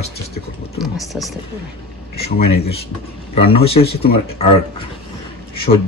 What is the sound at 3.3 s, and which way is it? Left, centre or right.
Speech, centre.